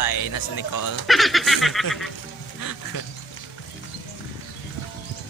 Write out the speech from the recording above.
Ay, na si Nicole.